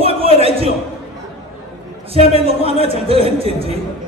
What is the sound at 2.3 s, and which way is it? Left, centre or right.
A man's voice, centre.